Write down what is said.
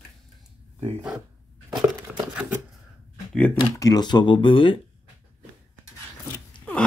Dwie próbki losowo były.